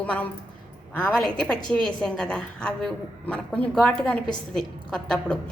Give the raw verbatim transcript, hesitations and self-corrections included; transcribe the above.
మనం ఆవాలైతే పచ్చి వేసాం కదా, అవి మనకు కొంచెం ఘాటుగా అనిపిస్తుంది కొత్తప్పుడు.